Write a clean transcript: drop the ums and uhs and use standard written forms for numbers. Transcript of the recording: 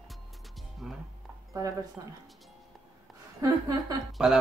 Para personas. Para.